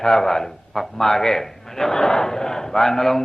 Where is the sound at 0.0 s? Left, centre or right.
Centre.